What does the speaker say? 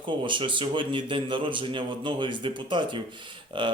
Що сьогодні день народження в одного із депутатів.